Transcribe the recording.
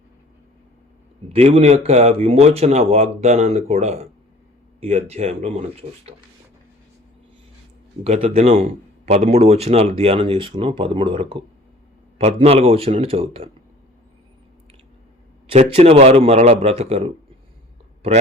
దేవుని యొక్క విమోచన వాగ్దానాన్ని కూడా ఈ అధ్యాయంలో మనం చూస్తాం. గత దినం 13 వచనాలు ధ్యానం చేసుకున్నాం. 13 వరకు. 14వ వచనాన్ని చదువుతాను. చచ్చిన వారు మరలా బ్రతకరు.